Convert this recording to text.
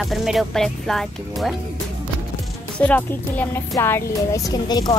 पर मेरे ऊपर एक फ्लावर की वो है। सो रॉकी के लिए हमने फ्लावर लिया है, इसके अंदर एक और।